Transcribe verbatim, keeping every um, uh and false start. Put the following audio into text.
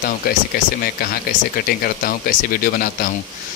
हूँ, कैसे कैसे मैं कहाँ कैसे कटिंग करता हूँ, कैसे वीडियो बनाता हूँ।